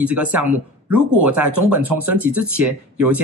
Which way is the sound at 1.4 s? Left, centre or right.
Right.